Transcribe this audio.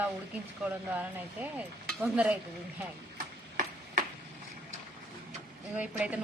ఉడికించుకోవడం ద్వారానైతే తొందర అవుతుంది మ్యాగీ. ఇగో ఇప్పుడైతే.